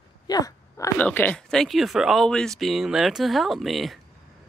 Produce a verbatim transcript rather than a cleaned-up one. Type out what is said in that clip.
Yeah, I'm okay. Thank you for always being there to help me.